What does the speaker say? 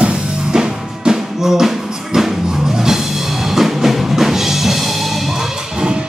Well.